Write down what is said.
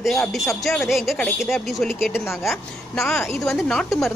அப்படி சப்ஜா விதை எங்கே கிடைக்குது அப்படின்னு சொல்லி கேட்டிருந்தாங்க. நான் இது வந்து நாட்டு மருந்து.